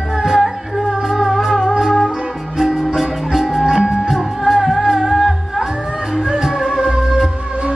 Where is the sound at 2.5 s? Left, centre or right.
Centre.